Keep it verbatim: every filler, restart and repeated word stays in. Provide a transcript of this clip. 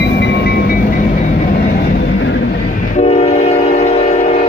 (no speech)